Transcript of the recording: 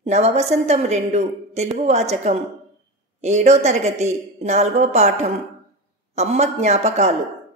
నవవసంతం 2 తెలుగు వాచకం 7వ తరగతి 4వ పాఠం అమ్మ జ్ఞాపకాలు.